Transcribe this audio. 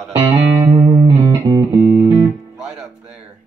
Right up there.